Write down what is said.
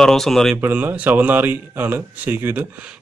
Rose എന്നറിയപ്പെടുന്ന ശവനാറി ആണ് ശരിക്കും ഇത്.